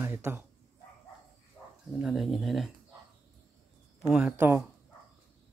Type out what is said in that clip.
Thì to. Chúng ta để nhìn thấy đây, bông hoa to.